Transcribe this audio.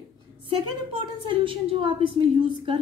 Second important solution जो आप इसमें यूज कर